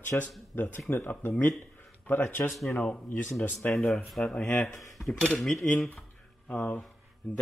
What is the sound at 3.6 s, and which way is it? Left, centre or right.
Speech, left.